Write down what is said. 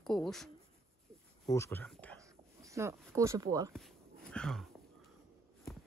6. 6 senttiä. No, 6,5. Joo.